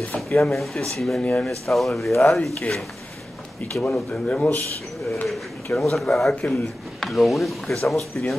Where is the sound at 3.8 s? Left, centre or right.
Left.